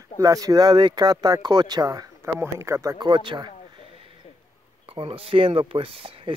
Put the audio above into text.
La ciudad de Catacocha. Estamos en Catacocha, conociendo pues